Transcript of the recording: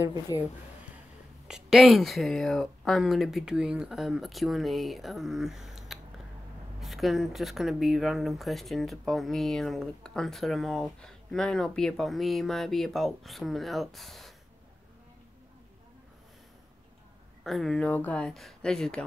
Video. Today in this video, I'm gonna be doing a Q&A. It's just gonna be random questions about me, and I'm gonna answer them all. It might not be about me, it might be about someone else. I don't know, guys. Let's just get